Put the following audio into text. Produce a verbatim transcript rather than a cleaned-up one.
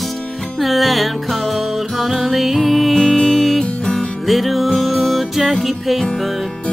In a land called Honolulu, little Jackie Paper.